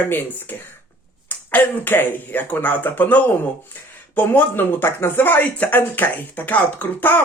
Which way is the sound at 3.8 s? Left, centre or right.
Left.